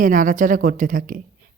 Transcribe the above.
নাড়াচাড়া করতে থাকে।